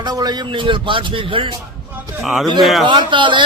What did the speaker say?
கடவுளையும் நீங்கள் பார்ப்பீர்கள். அருமையா. பார்த்தாலே.